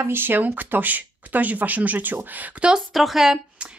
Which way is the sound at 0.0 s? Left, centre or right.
Right.